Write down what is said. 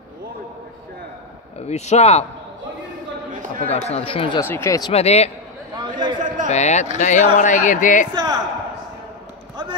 Vüsal. Qapı qarşısına düşüncəsi keçmədi. Və Xəyyam araya girdi.